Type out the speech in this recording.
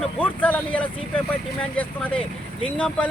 పూడ్చాలని ఇలా సిపిఎం పై డిమాండ్ చేస్తున్నది. లింగంపల్లి.